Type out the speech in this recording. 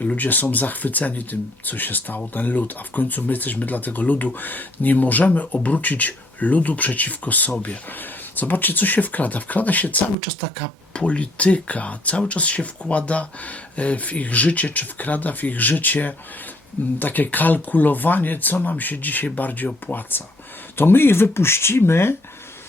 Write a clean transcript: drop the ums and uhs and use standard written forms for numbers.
Ludzie są zachwyceni tym, co się stało, ten lud, a w końcu my jesteśmy dla tego ludu. Nie możemy obrócić ludu przeciwko sobie. Zobaczcie, co się wkrada. Wkrada się cały czas taka polityka, cały czas się wkłada w ich życie, czy wkrada w ich życie takie kalkulowanie, co nam się dzisiaj bardziej opłaca. To my ich wypuścimy.